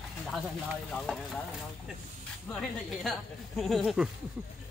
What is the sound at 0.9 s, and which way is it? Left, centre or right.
Speech, centre.